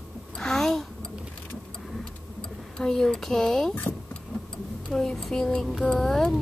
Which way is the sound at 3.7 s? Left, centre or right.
Left.